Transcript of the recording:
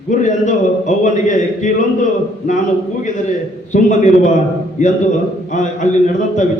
ಗುರು ಎಂದು ಅವ್ವನಿಗೆ ಕೀಲೊಂದು ನಾನು ಕೂಗಿದರೆ ಸುಮ್ಮನಿರುವ ಎಂದು ಅಲ್ಲಿ ನಡೆದಂಥ.